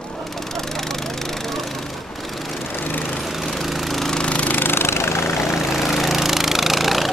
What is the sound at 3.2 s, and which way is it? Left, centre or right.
Engine, centre.